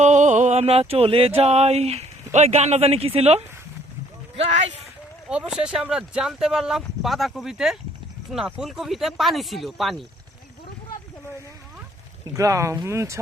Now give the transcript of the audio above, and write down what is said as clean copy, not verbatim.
আমরা চলে যাই। ওই গান না জানি কি ছিল। গাইস, অবশেষে আমরা জানতে পারলাম পাতাকপিতে না ফুলকপিতে পানি ছিল, পানি। গ্রাম।